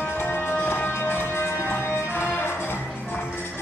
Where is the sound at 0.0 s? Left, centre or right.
Left.